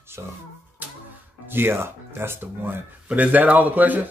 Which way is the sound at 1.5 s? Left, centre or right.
Right.